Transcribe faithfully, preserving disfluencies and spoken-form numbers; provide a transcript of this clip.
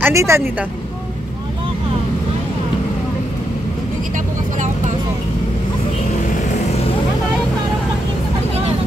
Andito, andito. Hindi kita bukas, wala akong pasok. Sige na.